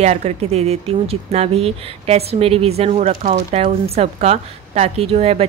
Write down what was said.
तैयार करके दे देती हूँ, जितना भी टेस्ट में रिवीजन हो रखा होता है उन सब का, ताकि जो है।